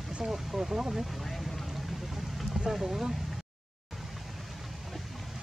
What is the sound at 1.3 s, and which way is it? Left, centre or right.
Vehicle, centre.